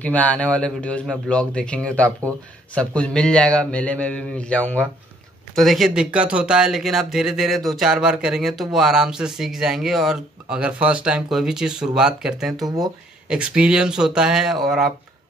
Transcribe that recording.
कि मैं आने वाले वीडियोज़ में ब्लॉग देखेंगे तो आपको सब कुछ मिल जाएगा, मेले में भी मिल जाऊंगा। तो देखिए दिक्कत होता है, लेकिन आप धीरे धीरे 2-4 बार करेंगे तो वो आराम से सीख जाएंगे। और अगर फर्स्ट टाइम कोई भी चीज़ शुरुआत करते हैं तो वो एक्सपीरियंस होता है और आप।